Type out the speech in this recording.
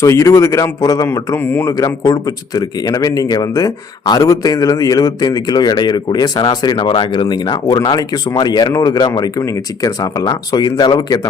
So 20 gram புரதம் மற்றும் 3 gram கொழுப்பு சத்து இருக்குது. எனவே நீங்கள் வந்து 65லேருந்து 75 கிலோ எடை இருக்கக்கூடிய சராசரி நபராக இருந்தீங்கன்னா ஒரு நாளைக்கு சுமார் 200 கிராம் வரைக்கும் நீங்கள் சிக்கன் சாப்பிடலாம். ஸோ இந்த அளவுக்கு ஏற்ற